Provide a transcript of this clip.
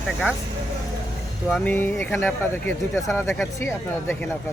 একটা গাছ। তো আমি এখানে আপনাদেরকে দুইটা চারা দেখাচ্ছি, আপনারা দেখেন। আপনারা।